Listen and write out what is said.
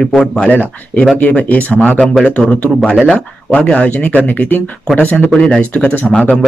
Report බලලා, ඒ වගේම ඒ සමාගම් වල තොරතුරු බලලා ඔයාගේ ආයෝජනය කරන එක. ඉතින් කොටස් වෙළඳපොලේ ලැයිස්තුගත සමාගම්.